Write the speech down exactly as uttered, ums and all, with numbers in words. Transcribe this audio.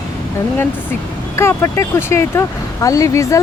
ನನಗಂತೂ ಸಿಕ್ಕಾಪಟ್ಟೆ ಖುಷಿ ಆಯಿತು. ಅಲ್ಲಿ ವಿಸಲ್.